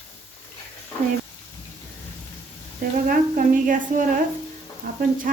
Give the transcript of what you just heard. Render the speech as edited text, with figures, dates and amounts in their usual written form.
ते बघा, कमी गॅसवरच आपण छान.